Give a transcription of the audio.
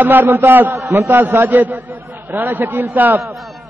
مہر ممتاز، ممتاز ساجد، رانا شکیل صاحب۔